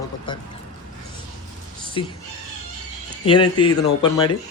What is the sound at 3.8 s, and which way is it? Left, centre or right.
Speech, centre.